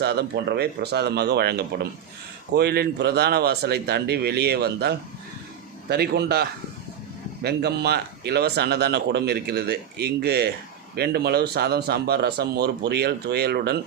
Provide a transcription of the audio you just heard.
சாதம் போன்றவை பிரசாதமாக வழங்கப்படும். கோயிலின் பிரதான வாசலை தாண்டி வெளியே வந்தால் தரிகொண்டா வெங்கம்மா இலவச அன்னதான கூடம் இருக்கிறது. இங்கு வேண்டுமளவு சாதம், சாம்பார், ரசம், மோர், பொரியல், துவையலுடன்.